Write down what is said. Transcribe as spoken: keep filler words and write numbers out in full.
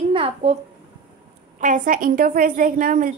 में आपको ऐसा इंटरफेस देखने में मिलता।